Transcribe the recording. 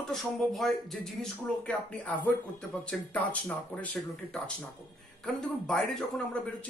সম্ভব হয় যে জিনিসগুলোকে আপনি অ্যাভয়েড করতে পারছেন টাচ না করে, সেগুলোকে টাচ না করুন। কারণ দেখুন, বাইরে যখন আমরা বেরোচ্ছি।